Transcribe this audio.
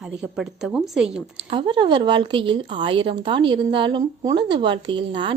அதிகப்படுத்தவும் செய்யும். அவரவர் வாழ்க்கையில் 1000 தான் இருந்தாலும் உனது வாழ்க்கையில் நான்